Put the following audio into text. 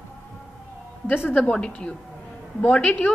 This is the body tube. Body tube.